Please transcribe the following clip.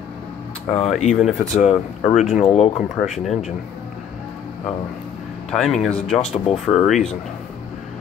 Even if it's a original low compression engine. Timing is adjustable for a reason.